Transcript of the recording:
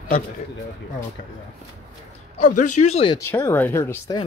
Okay. Left it out here. Oh, okay, yeah. Oh, there's usually a chair right here to stand.